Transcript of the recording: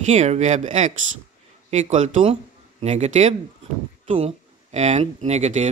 Here we have x equal to negative 2 and negative.